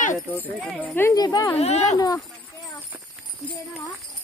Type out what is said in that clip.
Ntses pab ntxiv rau nws.